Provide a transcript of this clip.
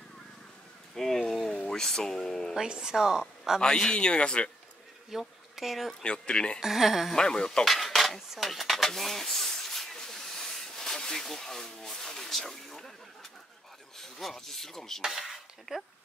おー、美味しそう。美味しそう。あ、いい匂いがする。寄ってる。寄ってるね。前も寄ったもん。そうだね。ホタテご飯を食べちゃうよ。あ、でもすごい味するかもしれない。する？